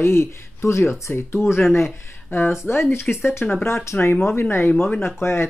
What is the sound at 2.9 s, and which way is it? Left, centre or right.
Speech, left.